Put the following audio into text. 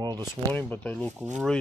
Well this morning, but they look